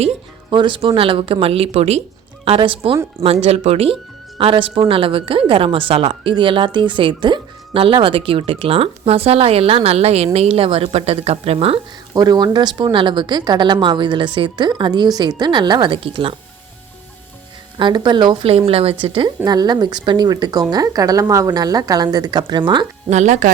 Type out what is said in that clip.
ஒரு ஸ்பூன் அளவுக்கு மல்லிப்பொடி, அரை ஸ்பூன் மஞ்சள் பொடி, அரை ஸ்பூன் அளவுக்கு கரம் மசாலா. இது எல்லாத்தையும் சேர்த்து நல்லா வதக்கி விட்டுக்கலாம். மசாலா எல்லாம் நல்லா எண்ணெயில் வறுப்பட்டதுக்கப்புறமா ஒரு 1.5 ஸ்பூன் அளவுக்கு கடலை மாவு இதில் சேர்த்து அதையும் சேர்த்து நல்லா வதக்கிக்கலாம். அடுப்பை லோ ஃப்ளேமில் வச்சுட்டு நல்லா மிக்ஸ் பண்ணி விட்டுக்கோங்க. கடலை மாவு நல்லா கலந்ததுக்கப்புறமா நல்லா.